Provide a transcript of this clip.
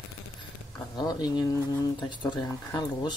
Kalau ingin tekstur yang halus,